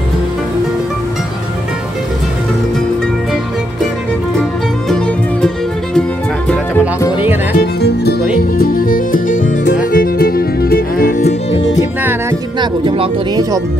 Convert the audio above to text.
เดี๋ยวเราจะมาลองตัวนี้กันนะ ตัวนี้ นะ เดี๋ยวดูคลิปหน้านะคลิปหน้าผมจะลองตัวนี้ให้ชม